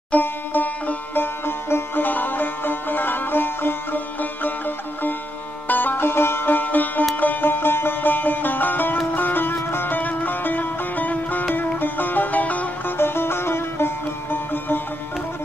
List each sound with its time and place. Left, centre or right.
0.2 s music: left
6.0 s music: left
7.6 s music: left
9.9 s music: left
12.8 s music: left